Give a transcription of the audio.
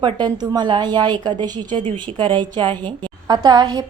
पठण तुम्हाला या एकादशीच्या दिवशी करायचे आहे. आता हे.